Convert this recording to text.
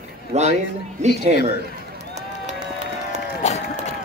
Ryan Niethammer.